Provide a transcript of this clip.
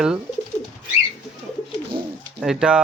এটা।